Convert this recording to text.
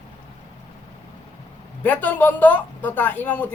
বেতন বন্ধ তথা ইমামতি।